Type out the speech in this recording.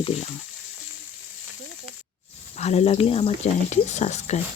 দিলাম। ভালো লাগলে আমার চ্যানেলটি সাবস্ক্রাইব।